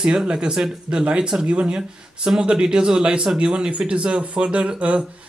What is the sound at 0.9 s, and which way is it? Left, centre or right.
Speech, right.